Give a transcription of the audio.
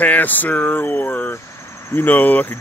Passer or, you know, like a